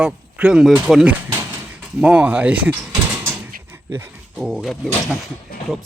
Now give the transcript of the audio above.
เครื่องมือคน หม้อไห โอ้ครับดูครบ